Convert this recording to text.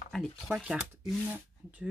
Allez, trois cartes. 1, 2.